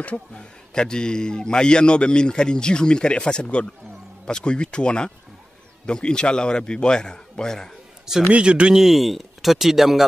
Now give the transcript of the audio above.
Kadi ma yiyannoɓe min kadi jiitu min kadi e facette goɗɗo, par ce que koye wittu wona. Donc inchallahu rabbi ɓooyata, ɓooyata. So miijo duñi totti ɗemngal.